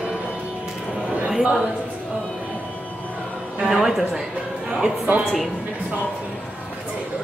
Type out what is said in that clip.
What is No, it doesn't. It's salty. It's salty.